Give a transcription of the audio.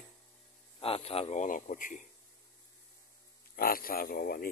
Átszázva van a kocsi. Átszázva van.